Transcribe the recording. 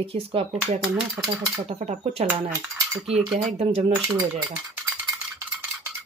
देखिए इसको आपको क्या करना है, फटाफट फटाफट आपको चलाना है, क्योंकि ये क्या है एकदम जमना शुरू हो जाएगा।